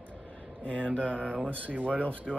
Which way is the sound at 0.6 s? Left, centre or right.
Left.